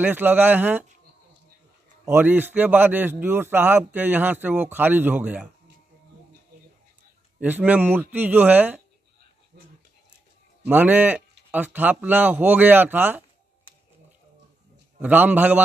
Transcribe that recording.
लगाए हैं और इसके बाद एसडीओ साहब के यहाँ से वो खारिज हो गया। इसमें मूर्ति जो है माने स्थापना हो गया था राम भगवान।